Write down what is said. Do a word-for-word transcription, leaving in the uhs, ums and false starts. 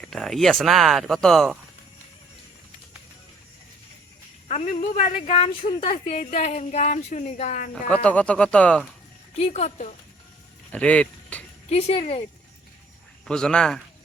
একটা ই আছে না, কত? আমি মোবাইলে গান শুনতাছি, এই দেখেন গান শুনি, গান গান। কত কত কত? কি কত? রেট। কিসের রেট? বুঝো না?